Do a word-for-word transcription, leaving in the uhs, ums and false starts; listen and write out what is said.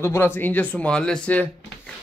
Burası İncesu Mahallesi.